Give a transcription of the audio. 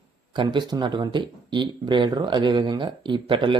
కనిపిస్తున్నటువంటి ఈ బ్రేడరు, అదేవిధంగా ఈ పెటల్.